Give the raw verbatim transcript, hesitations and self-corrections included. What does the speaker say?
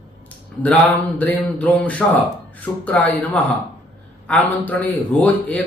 દ્રામ દ્રીમ દ્રોમ શહ શુક્રાય નમઃ. આ મંત્રની રોજ એક.